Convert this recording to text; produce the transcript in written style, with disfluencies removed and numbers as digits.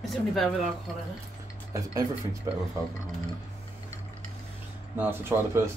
It's only better with alcohol in it. Everything's better with alcohol in it. Now to try the person.